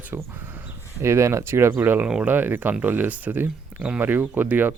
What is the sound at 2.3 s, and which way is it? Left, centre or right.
Speech, right.